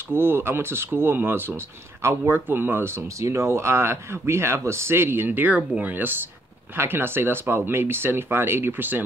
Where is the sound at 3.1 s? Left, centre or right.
Right.